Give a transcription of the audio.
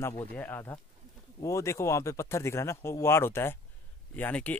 ना बो दिया है आधा। वो देखो वहाँ पे पत्थर दिख रहा है ना, वो वाड़ होता है, यानी कि।